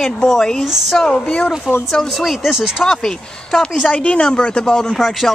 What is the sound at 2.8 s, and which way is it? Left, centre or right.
Speech, centre.